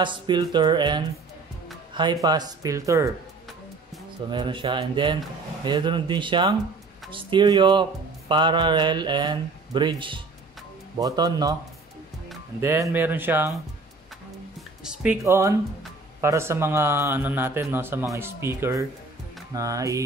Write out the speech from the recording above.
Filter and high pass filter. So meron siya, and then meron din siyang stereo, parallel and bridge button, no? And then meron siyang speak on para sa mga ano natin, no, sa mga speaker na.